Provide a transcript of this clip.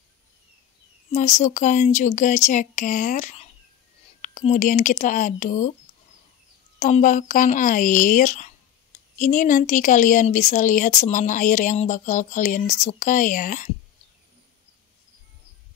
Masukkan juga ceker, kemudian kita aduk. Tambahkan air. Ini nanti kalian bisa lihat semana air yang bakal kalian suka ya.